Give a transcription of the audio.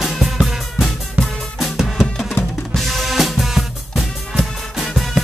(no speech)